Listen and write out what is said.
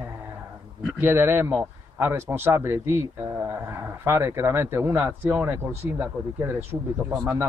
Chiederemo al responsabile di fare chiaramente un'azione col sindaco, di chiedere subito, mandando.